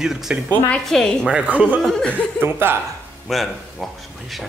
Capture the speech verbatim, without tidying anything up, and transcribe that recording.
Vidro que você limpou? Marquei. Marcou? Então tá. Mano, ó, deixa eu deixar.